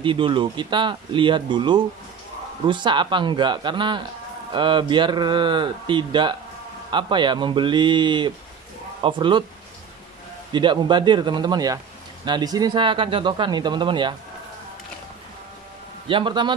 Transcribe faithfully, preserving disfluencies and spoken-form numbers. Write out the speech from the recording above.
Dulu kita lihat dulu rusak apa enggak, karena e, biar tidak apa ya, membeli overload, tidak mubadir teman-teman ya. Nah, di sini saya akan contohkan nih teman-teman ya. Yang pertama.